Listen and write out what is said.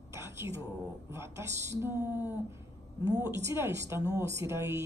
だけど、私のもう一代下の世代。